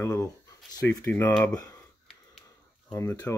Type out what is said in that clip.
Little safety knob on the